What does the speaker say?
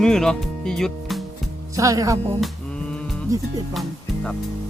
มื้อเนาะที่หยุด ใช่ครับผม อืม 21 วัน ครับ